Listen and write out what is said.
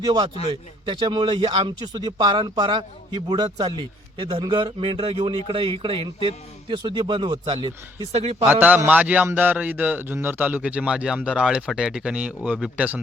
वाचलोय. त्याच्यामुळे ही आमची सुद्धा पारानपारा ही बुडत चालली. हे धनगर मेंढरं घेऊन इकडे इकडे हिंडतेत, ते सुद्धा बंद होत चाललेत. ही सगळी आता माजी आमदार इथं जुन्नर तालुक्याचे माजी आमदार आळेफाटा या ठिकाणी बिबट्या.